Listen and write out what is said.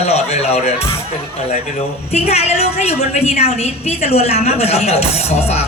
ลอดเลยเราเนี่ยเป็นอะไรไม่รู้ ทิ้งท้ายแล้วลูกถ้าอยู่บนเวทีนานกว่านี้ พี่จะลวนลามมากกว่านี้ ครับผมขอฝาก